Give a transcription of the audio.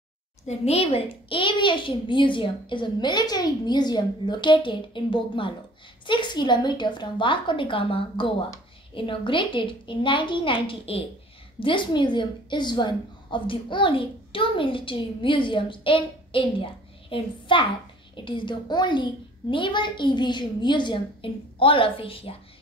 The Naval Aviation Museum is a military museum located in Bogmalo, 6 km from Vasco da Gama, Goa. Inaugurated in 1998, this museum is one of the only two military museums in India. In fact, it is the only naval aviation museum in all of Asia.